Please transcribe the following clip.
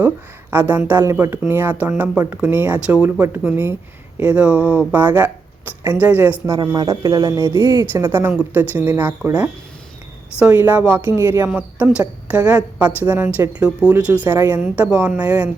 ఆ దంతాలని పట్టుకుని, ఆ తొండం పట్టుకుని, ఆ చెవులు పట్టుకుని ఏదో బాగా ఎంజాయ్ చేస్తున్నారన్నమాట పిల్లలు అనేది. చిన్నతనం గుర్తొచ్చింది నాకు కూడా. సో ఇలా వాకింగ్ ఏరియా మొత్తం చక్కగా పచ్చదనం, చెట్లు, పూలు చూసారా ఎంత బాగున్నాయో. ఎంత.